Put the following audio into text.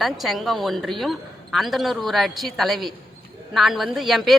செங்கம் ஒன்றியம் அந்தனூர் ஊராட்சி தலைவி. நான் என் பேர்.